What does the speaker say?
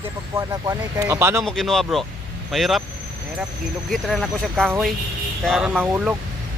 Kay pagkuha na kuha ni kay Paano mo kinuha, bro? Mahirap? Mahirap, gilugit ra nako sa kahoy kay aron mahulog.